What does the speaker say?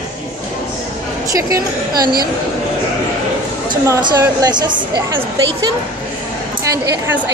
Chicken, onion, tomato, lettuce. It has bacon and it has a